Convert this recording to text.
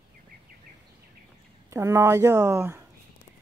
Cho nó do.